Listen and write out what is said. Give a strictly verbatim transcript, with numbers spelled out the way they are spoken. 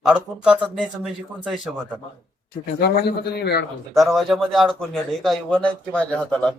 अडकून काचात न्यायचं म्हणजे कोणता हिशोब होता? ठीक आहे. दरवाजामध्ये अडकून नेलं. हे काही वन आहेत की माझ्या हाताला.